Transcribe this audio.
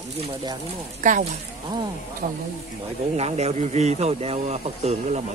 Nhưng mà đèo đúng không? Cao mà. À, còn đây. Mới vô ngang đèo Rì Rì thôi, đèo Phật Tượng là mới.